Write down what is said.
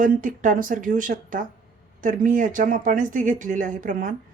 पण तिखटानुसार घेऊ शकता. तर मी याच्या मापानेच ते घेतलेलं आहे प्रमाण.